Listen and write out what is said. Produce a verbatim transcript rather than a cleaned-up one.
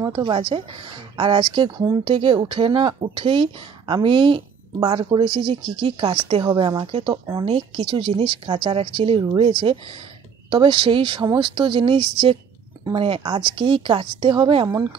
মতো বাজে। আর আজকে ঘুম থেকে উঠে না উঠেই আমি বার করেছি যে কী কী কাচতে হবে আমাকে। তো অনেক কিছু জিনিস কাচার অ্যাকচুয়ালি রয়েছে, তবে সেই সমস্ত জিনিস যে মানে আজকেই কাচতে হবে এমন।